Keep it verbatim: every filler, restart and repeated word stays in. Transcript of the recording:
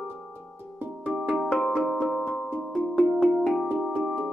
(no speech)